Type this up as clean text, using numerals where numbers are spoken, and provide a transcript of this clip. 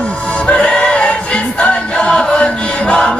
Пречистая Діва.